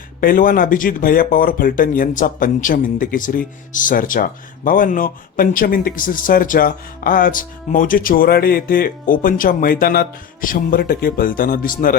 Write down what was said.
पैलवान अभिजित भैया पवार फलटण यांचा पंचम हिंदकेसरी सर्जा. भावांनो, पंचम हिंदकेसरी सर्जा आज मौजे चोराडे येथे ओपनच्या मैदानात 100% पलताना दिसणार.